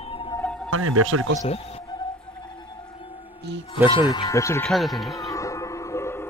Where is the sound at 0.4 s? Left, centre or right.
Centre.